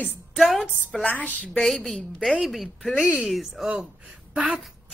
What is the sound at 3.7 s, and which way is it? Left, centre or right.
Speech, centre.